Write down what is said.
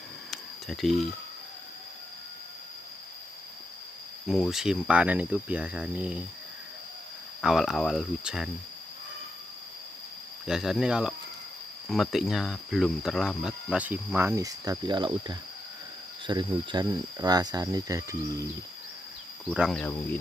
Jadi musim panen itu biasanya awal-awal hujan. Biasanya kalau metiknya belum terlambat masih manis, tapi kalau udah sering hujan rasanya jadi kurang ya mungkin.